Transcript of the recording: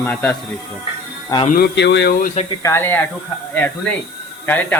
માતાશ્રી છે. આમનું કેવું એવું છે કે કાલે એઠું એઠું નહીં, કાલે.